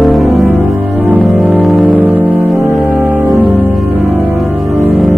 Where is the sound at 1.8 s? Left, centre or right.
Right.